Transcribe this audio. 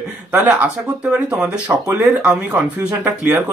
তাহলে আশা করতে পারি তোমাদের সকলের আমি কনফিউশনটা ক্লিয়ার।